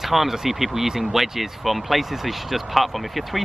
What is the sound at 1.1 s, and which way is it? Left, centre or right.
Speech, centre.